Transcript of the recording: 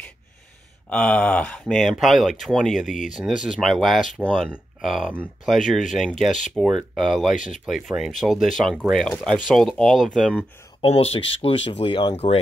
Man, probably like 20 of these, and this is my last one. Pleasures and Guest Sport license plate frame. Sold this on Grailed. I've sold all of them almost exclusively on Grailed.